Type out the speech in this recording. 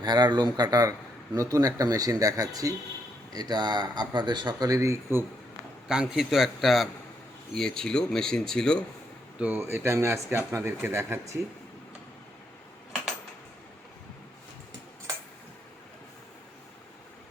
ভেড়ার লোম কাটার নতুন একটা মেশিন দেখাচ্ছি। এটা আপনাদের সকলেরই খুব কাঙ্ক্ষিত একটা ইয়ে ছিল, মেশিন ছিল। তো এটা আমি আজকে আপনাদেরকে দেখাচ্ছি।